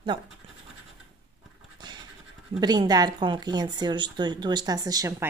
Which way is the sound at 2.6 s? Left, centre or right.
Centre.